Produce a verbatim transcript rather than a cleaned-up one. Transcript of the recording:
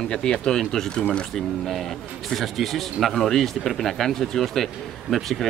Γιατί αυτό είναι το ζητούμενο στην, στις ασκήσεις, να γνωρίζεις τι πρέπει να κάνεις έτσι ώστε με ψυχραιμία.